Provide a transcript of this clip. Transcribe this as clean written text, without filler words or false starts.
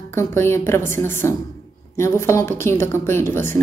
Campanha para vacinação. Eu vou falar um pouquinho da campanha de vacinação.